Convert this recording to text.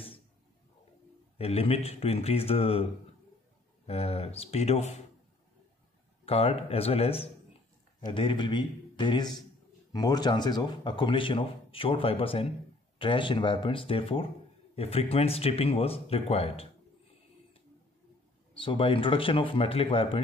A limit to increase the speed of card, as well as there is more chances of accumulation of short fibers and trash in wire points. Therefore, a frequent stripping was required. So by introduction of metallic wire points,